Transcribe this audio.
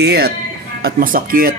At masakit.